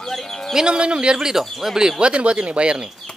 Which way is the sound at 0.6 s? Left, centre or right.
Right.